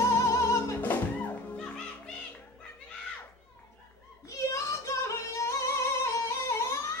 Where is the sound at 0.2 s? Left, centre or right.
Left.